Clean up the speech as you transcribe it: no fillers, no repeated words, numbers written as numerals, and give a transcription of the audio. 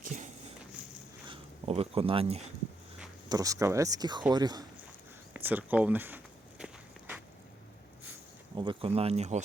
У виконанні трускавецьких хорів церковних, у виконанні.